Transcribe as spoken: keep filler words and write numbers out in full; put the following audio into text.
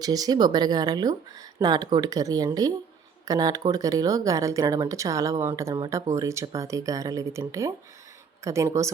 వచ్చేసి బొబ్బరి గారెలు, నాటుకోడి కర్రీ అండి. ఇంకా నాటుకోడి కర్రీలో గారెలు తినడం అంటే చాలా బాగుంటుంది అనమాట. పూరి, చపాతీ, గారెలు ఇవి తింటే. ఇంకా దీనికోసం.